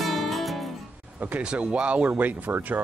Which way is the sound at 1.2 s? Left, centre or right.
Right.